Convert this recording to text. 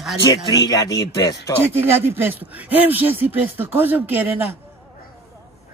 4500. 4500. Hem 6500, kozom kerena?